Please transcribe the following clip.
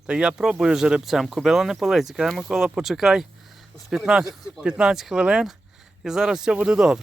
Та я пробую жеребцем, кобила не палиться. Каже: "Микола, почекай 15 хвилин, і зараз все буде добре".